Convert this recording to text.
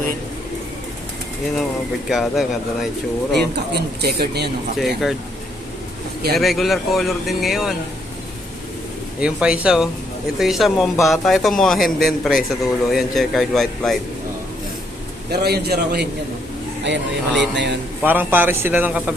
Yun ang mga barkada, ang ganda na itsura. Ayun, kak yun. Checkered na yun. Oh, kak yan. Checkered. May Kak yan. regular color din ngayon. Yung pa isa oh. Ito isa mukhang bata. Ito mukhang hen din pre sa dulo. Yan, checkered white flight. Oo, yan. Pero ayun, sir, ako hen yun. Oh. Ayan, oh, yung maliit na yun. Parang pares sila ng katabi.